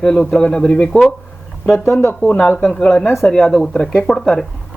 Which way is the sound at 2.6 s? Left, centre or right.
Centre.